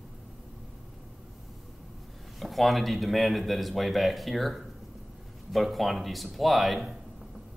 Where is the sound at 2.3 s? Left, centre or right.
Centre.